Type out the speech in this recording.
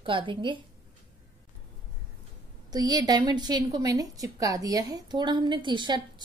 चिपका देंगे। तो ये डायमंड चेन को मैंने चिपका दिया है। थोड़ा हमने तिरछा।